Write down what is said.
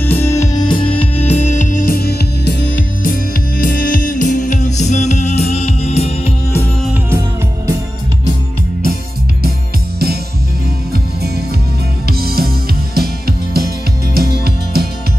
Venga a sanar.